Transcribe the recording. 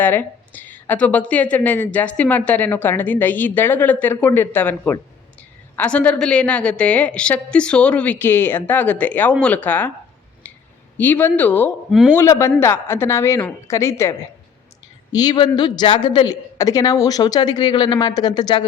ಅಥವಾ ಭಕ್ತಿ ಆಚರಣೆಯನ್ನು ಜಾಸ್ತಿ ಮಾಡ್ತಾರೆ ಅನ್ನೋ ಕಾರಣದಿಂದ ಈ ದಳಗಳು ತೆರ್ಕೊಂಡಿರ್ತವೆ ಅಂದ್ಕೊಳ್ಳಿ. ಆ ಸಂದರ್ಭದಲ್ಲಿ ಏನಾಗುತ್ತೆ? ಶಕ್ತಿ ಸೋರುವಿಕೆ ಅಂತ ಆಗುತ್ತೆ. ಯಾವ ಮೂಲಕ? ಈ ಒಂದು ಮೂಲ ಬಂಧ ಅಂತ ನಾವೇನು ಕರೀತೇವೆ, ಈ ಒಂದು ಜಾಗದಲ್ಲಿ, ಅದಕ್ಕೆ ನಾವು ಶೌಚಾದಿ ಕ್ರಿಯೆಗಳನ್ನು ಮಾಡ್ತಕ್ಕಂಥ ಜಾಗ.